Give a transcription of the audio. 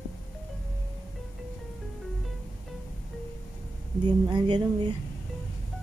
Diam aja dong dia.